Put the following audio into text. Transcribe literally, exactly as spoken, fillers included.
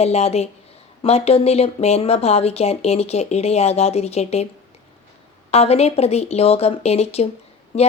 അല്ലാതെ മറ്റൊന്നിലും മേന്മ ഭാവിക്കാൻ എനിക്ക് ഇടയാകാതിരിക്കട്ടെ. അവനെ പ്രതി ലോകം എനിക്കും ഞാൻ.